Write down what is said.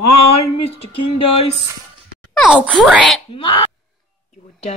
Bye, Mr. King Dice. Oh, crap! Your